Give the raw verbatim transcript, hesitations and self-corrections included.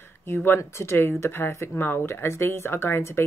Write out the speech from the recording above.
You want to do the perfect mould, as these are going to be